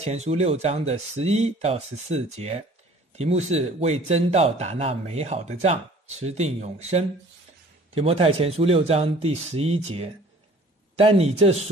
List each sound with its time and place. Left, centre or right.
0.0 s speech: right